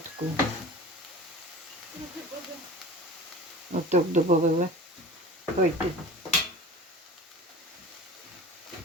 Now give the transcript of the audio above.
Отак додали. Хай.